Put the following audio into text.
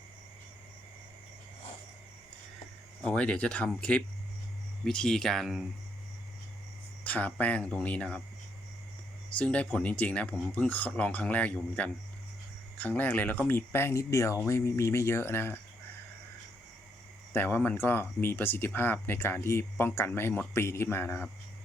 เอาไว้เดี๋ยวจะทำคลิป วิธีการ ทาแป้งตรงนี้นะครับ ซึ่งได้ผลจริงๆนะผมเพิ่งลองครั้งแรกอยู่เหมือนกัน ครั้งแรกเลยแล้วก็มีแป้งนิดเดียวไม่มีไม่เยอะนะ แต่ว่ามันก็มีประสิทธิภาพในการที่ป้องกันไม่ให้มดปีนขึ้นมานะครับ